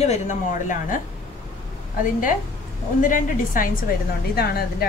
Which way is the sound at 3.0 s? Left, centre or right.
Left.